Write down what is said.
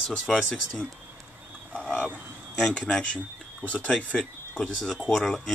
This was 5/16 end connection. It was a tight fit because this is a quarter.